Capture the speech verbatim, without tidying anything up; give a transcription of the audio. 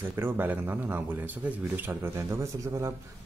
करें और bell icon दबाना ना भूलें। So guys video start करते हैं। तो गाइस सबसे पहले आप।